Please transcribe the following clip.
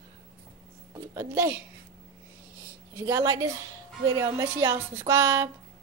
Of the day. If you guys like this video, make sure y'all subscribe.